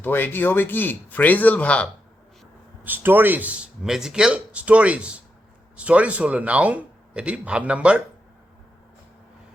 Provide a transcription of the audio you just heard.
তো এটি হবে কি? Phrasal verb. Stories, magical stories. Stories হলো নাউন, এটি ভার্ব নাম্বার।